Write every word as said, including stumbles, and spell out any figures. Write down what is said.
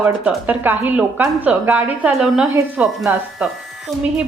आवडतं, तर काही लोकांचं गाडी चालवणं हे स्वप्न असतं. तुम्हीही.